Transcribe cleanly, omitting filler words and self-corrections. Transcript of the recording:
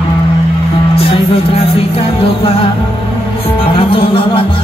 Sigo traficando para todo lo.